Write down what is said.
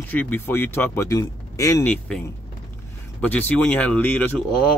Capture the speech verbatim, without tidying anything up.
Before you talk about doing anything. But you see, when you have leaders who all